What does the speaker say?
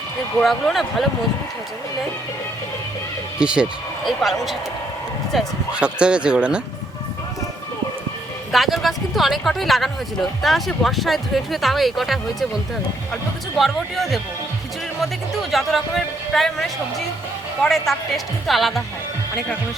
এর গোড়াগুলো না ভালো মজবুত হয়েছে বুঝলে। কিসের? এই পালং শাকের চাইছে। শক্ত হয়ে গেছে গোড়া না? গাজর গাছ কিন্তু অনেক কটাই লাগানো হয়েছিল, তা সে বর্ষায় ধুয়ে ধুয়ে তাও এই কটা হয়েছে বলতে হবে। অল্প কিছু বরবটিও দেবো খিচুড়ির মধ্যে, কিন্তু যত রকমের প্রায় মানে সবজি পড়ে তার টেস্ট কিন্তু আলাদা হয়, অনেক রকমের।